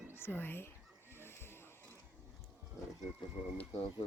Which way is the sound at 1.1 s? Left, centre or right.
Left.